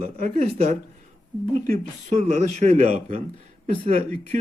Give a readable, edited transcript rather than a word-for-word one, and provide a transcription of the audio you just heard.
Arkadaşlar bu tip sorularda şöyle yapın. Mesela 200